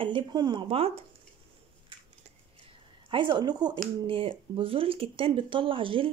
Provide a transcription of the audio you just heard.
اقلبهم مع بعض. عايزه أقول لكم ان بذور الكتان بتطلع جل.